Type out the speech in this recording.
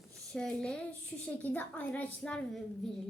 Şöyle şu şekilde ayraçlar veriliyor.